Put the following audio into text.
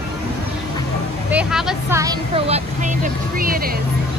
They have a sign for what kind of tree it is.